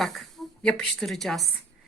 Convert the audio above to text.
Yapıştıracağız.